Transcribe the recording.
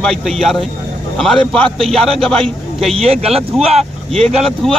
गवाही तैयार है, हमारे पास तैयार है गवाही कि ये गलत हुआ, ये गलत हुआ।